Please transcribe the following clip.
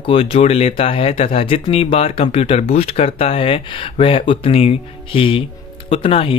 को जोड़ लेता है तथा जितनी बार कंप्यूटर बूस्ट करता है वह उतना ही।